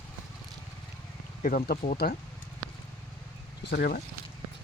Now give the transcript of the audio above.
ఇదంతా పూత చూసారు కదా.